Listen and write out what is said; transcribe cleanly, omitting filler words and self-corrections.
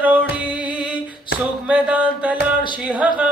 راوړي، څوک میدان ته لاړ شي هغه.